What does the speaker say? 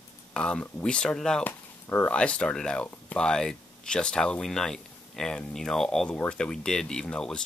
We started out, or I started out, by just Halloween night, and, you know, all the work that we did, even though it was